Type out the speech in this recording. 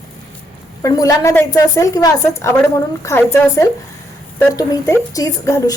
पण मुलांना द्यायचं असेल किंवा असंच आवड म्हणून खायचं असेल तर तुम्ही इथे चीज घालू शकता.